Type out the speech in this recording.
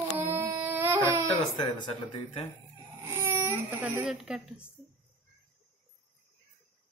కరెక్ట్గా వస్తాయి తెలుసా అట్లా దిగితే. అంత పెద్ద చెట్టు కట్టొస్తుంది.